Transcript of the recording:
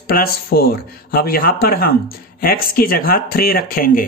Plus 4। अब यहाँ पर हम x की जगह 3 रखेंगे।